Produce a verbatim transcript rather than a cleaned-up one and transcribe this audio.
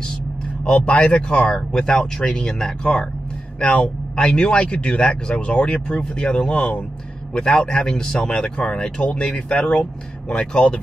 I'll buy the car without trading in that car. Now, I knew I could do that because I was already approved for the other loan without having to sell my other car. And I told Navy Federal when I called to